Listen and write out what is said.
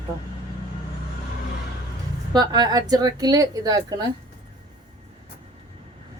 കേട്ടോ. അപ്പോൾ അജ്രക്കിൽ ഇതാക്കണ.